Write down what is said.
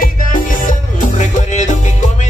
Vida, quizás un recuerdo que.